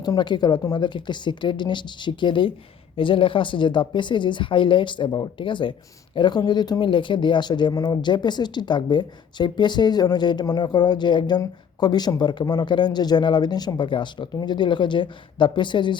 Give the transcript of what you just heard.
তোমরা কী করো, তোমাদেরকে একটি সিক্রেট জিনিস শিখিয়ে দিই। এই যে লেখা আছে যে "The passage is highlights about", ঠিক আছে? এরকম যদি তুমি লিখে দিয়ে আসো যে মনে করো যে প্যাসেজটি থাকবে, সেই প্যাসেজ অনুযায়ী মনে করো যে একজন কবি সম্পর্কে, মনে করেন যে জয়নাল আবেদিন সম্পর্কে আসলো, তুমি যদি লেখো যে the passage is